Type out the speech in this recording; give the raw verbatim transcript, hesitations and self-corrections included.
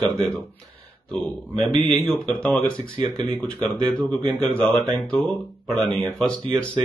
कर दे तो। तो मैं भी यही होप करता हूँ, अगर सिक्स ईयर के लिए कुछ कर दे तो, क्योंकि इनका ज्यादा टाइम तो पड़ा नहीं है। फर्स्ट ईयर से।